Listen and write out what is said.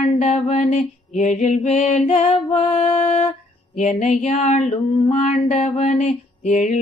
ஆண்டவனே எழில் வேலவா, எனையாளும் ஆண்டவனே எழில்.